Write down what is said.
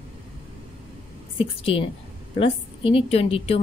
16 plus ഇനി 22.